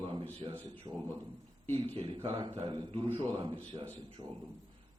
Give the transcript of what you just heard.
Olan bir siyasetçi olmadım. İlkeli, karakterli, duruşu olan bir siyasetçi oldum.